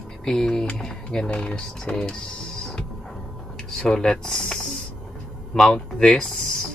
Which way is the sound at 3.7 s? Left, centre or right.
Centre.